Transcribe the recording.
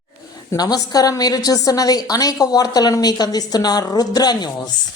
నమస్కారం, మీరు చూస్తున్నది అనేక వార్తలను మీకు అందిస్తున్న రుద్ర న్యూస్.